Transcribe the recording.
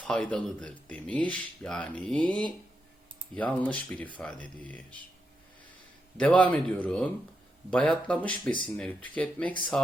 Faydalıdır demiş. Yani yanlış bir ifadedir. Devam ediyorum. Bayatlamış besinleri tüketmek